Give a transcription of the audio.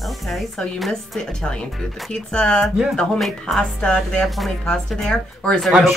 Okay, so you missed the Italian food, the pizza, the homemade pasta. Do they have homemade pasta there? Or is there no